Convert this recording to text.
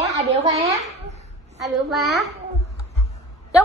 Ai biểu phá? Ai biểu phá?